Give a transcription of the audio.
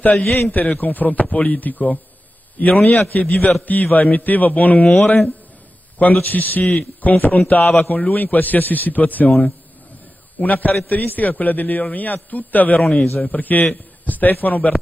Tagliente nel confronto politico, ironia che divertiva e metteva buon umore quando ci si confrontava con lui in qualsiasi situazione. Una caratteristica è quella dell'ironia tutta veronese, perché Stefano